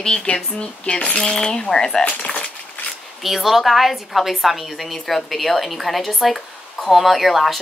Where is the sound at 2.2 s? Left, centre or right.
Left.